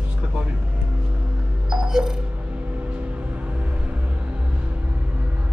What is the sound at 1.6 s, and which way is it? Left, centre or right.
Sonar, centre.